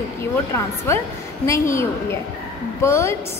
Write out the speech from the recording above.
कि वो ट्रांसफ़र नहीं हो रही है। बर्ड्स।